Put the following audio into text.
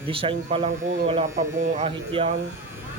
Design pa lang po, wala pa pong ahit yan.